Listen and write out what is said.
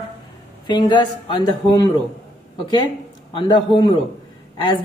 Fingers on the home row. Okay, on the home row. As